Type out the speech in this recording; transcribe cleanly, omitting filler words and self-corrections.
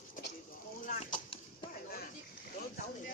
冇啦，都係攞呢啲攞走嚟。